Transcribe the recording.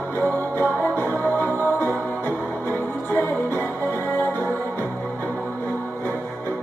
Roll by glory, retain ever.